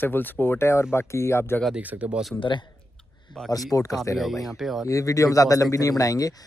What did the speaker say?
Full support है। और बाकी आप जगह देख सकते हो, बहुत सुंदर है और सपोर्ट करते रहो भाई। यहाँ पे। और ये वीडियो हम ज़्यादा लंबी नहीं बनाएंगे।